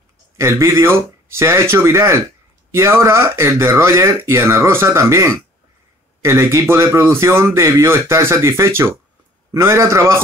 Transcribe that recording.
El vídeo se ha hecho viral y ahora el de Roger y Ana Rosa también. El equipo de producción debió estar satisfecho. No era trabajo.